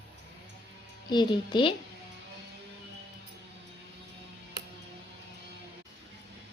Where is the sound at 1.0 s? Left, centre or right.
Centre.